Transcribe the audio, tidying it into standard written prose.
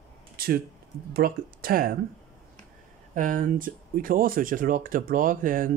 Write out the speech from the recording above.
to block 10, and we can also just lock the block and